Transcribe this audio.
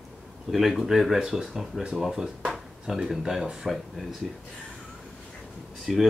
Okay, let rest first. Come, rest a while first. Some they can die of fright. There you see. Serious.